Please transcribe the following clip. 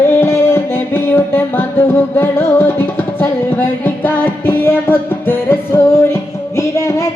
നബിയുടെ മധുകളോതി സൽവഴി കാട്ടിയ മുത്ത് റസൂലി വിരഹ.